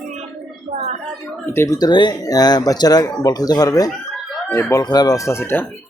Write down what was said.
এটার ভিতরে বাচ্চারা বল খেলতে পারবে, এই বল খেলার ব্যবস্থা আছে এটা।